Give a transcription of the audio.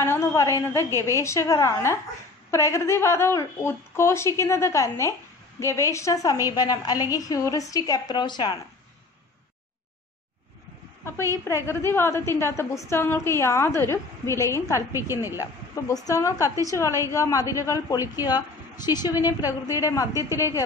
എന്ന് പറയുന്നത് ഗവേഷകരാണ്. പ്രകൃതിവാദം ഉദ്ഘോഷിക്കുന്നത് തന്നെ ഗവേഷണ സമീപനം അല്ലെങ്കിൽ ഹ്യൂറിസ്റ്റിക് അപ്രോച്ചാണ്. അപ്പോൾ ഈ പ്രകൃതിവാദത്തിൻ്റെ അകത്ത് പുസ്തകങ്ങൾക്ക് യാതൊരു വിലയും കൽപ്പിക്കുന്നില്ല. അപ്പോൾ പുസ്തകങ്ങൾ കത്തിച്ചു കളയുക, മതിലുകൾ പൊളിക്കുക, ശിശുവിനെ പ്രകൃതിയുടെ മധ്യത്തിലേക്ക്